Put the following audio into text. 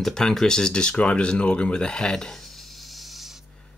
The pancreas is described as an organ with a head.